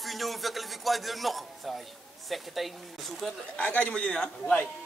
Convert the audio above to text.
Fii ñëw fekk la fi quoi di la noq. Saa waay Sekk tey ñu suukar de. Ah, gaa ji ma jëne ah. Wallaay.